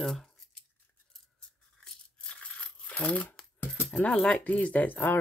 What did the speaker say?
Okay. And I like these that's